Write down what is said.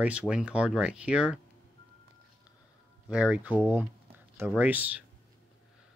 Race win card right here. Very cool. The race.